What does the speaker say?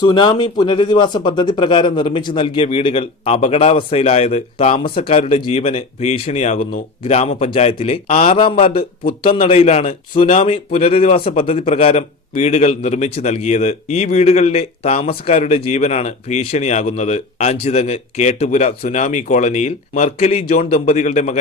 Tsunami പുനരധിവാസ പദ്ധതി പ്രകാരം നിർമ്മിച്ചു നൽകിയ വീടുകൾ അപകടാവസ്ഥയിലായത് താമസക്കാരുടെ ജീവന് ഭീഷണിയാകുന്നു. ഗ്രാമപഞ്ചായത്തിലെ 6-ാം വാർഡ് പുത്തൻനടയിലാണ് സുനാമി പുനരധിവാസ പദ്ധതി പ്രകാരം വീടുകൾ നിർമ്മിച്ചു നൽകിയത്. ഈ വീടുകളിലെ താമസക്കാരുടെ ജീവനാണ് ഭീഷണിയാകുന്നത്. അഞ്ചുതെങ്ങ് കേട്ടുപുര സുനാമി കോളനിയിൽ മർക്കലി ജോൺ ദമ്പതികളുടെ മകൻ.